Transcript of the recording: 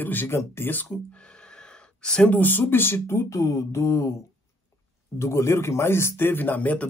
Gigantesco, sendo o substituto do goleiro que mais esteve na meta.